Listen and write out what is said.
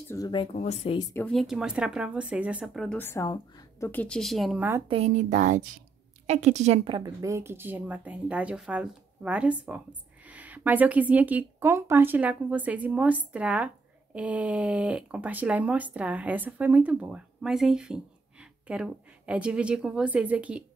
Tudo bem com vocês? Eu vim aqui mostrar pra vocês essa produção do kit higiene maternidade. É kit higiene pra bebê, kit higiene maternidade, eu falo várias formas. Mas eu quis vir aqui compartilhar com vocês e mostrar, compartilhar e mostrar. Essa foi muito boa, mas enfim, quero dividir com vocês aqui.